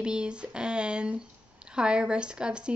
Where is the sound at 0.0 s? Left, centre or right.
Right.